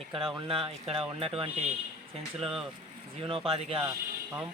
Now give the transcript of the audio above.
ఇక్కడ ఉన్నటువంటి చెంచులు జీవనోపాధిగా.